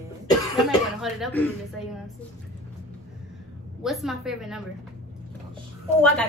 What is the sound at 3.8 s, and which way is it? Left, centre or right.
Speech, centre.